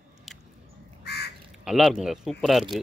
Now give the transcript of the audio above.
நல்லா இருக்குங்க, சூப்பராக இருக்குது.